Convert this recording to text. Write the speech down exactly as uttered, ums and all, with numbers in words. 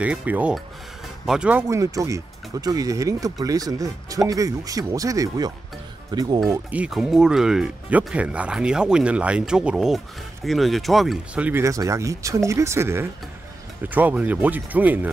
되겠고요. 마주하고 있는 쪽이 이쪽이 이제 해링턴 플레이스인데 천이백육십오 세대이고요. 그리고 이 건물을 옆에 나란히 하고 있는 라인 쪽으로 여기는 이제 조합이 설립이 돼서 약 이천이백 세대 조합을 이제 모집 중에 있는.